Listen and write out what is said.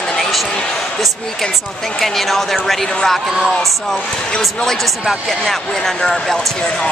The nation this week, and so thinking, you know, they're ready to rock and roll. So it was really just about getting that win under our belt here at home.